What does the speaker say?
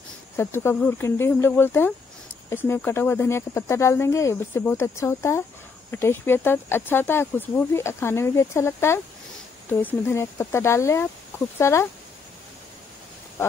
सत्तू का भुरकुंडी हम लोग बोलते हैं। इसमें कटा हुआ धनिया का पत्ता डाल देंगे, इससे बहुत अच्छा होता है और टेस्ट भी अच्छा आता है, खुशबू भी, खाने में भी अच्छा लगता है। तो इसमें धनिया का पत्ता डाल लें आप खूब सारा।